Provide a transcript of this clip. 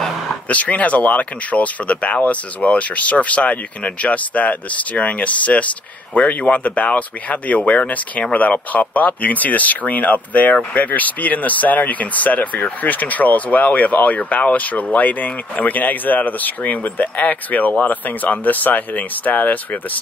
The screen has a lot of controls for the ballast as well as your Surfside. You can adjust that, the steering assist, where you want the ballast. We have the awareness camera that'll pop up. You can see the screen up there. We have your speed in the center. You can set it for your cruise control as well. We have all your ballast, your lighting, and we can exit out of the screen with the X. We have a lot of things on this side hitting status. We have the